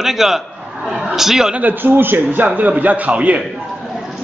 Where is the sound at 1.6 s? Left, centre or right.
Right.